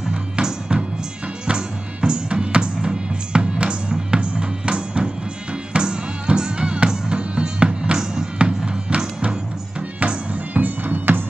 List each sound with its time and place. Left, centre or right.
0.1 s music: centre
8.4 s music: right
10.5 s music: right